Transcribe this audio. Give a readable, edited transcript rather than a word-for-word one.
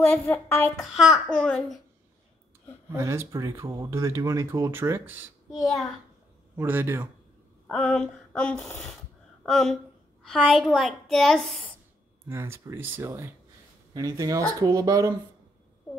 I caught one. That is pretty cool. Do they do any cool tricks? Yeah. What do they do? Hide like this. That's pretty silly. Anything else cool about them?